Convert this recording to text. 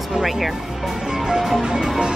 This one right here.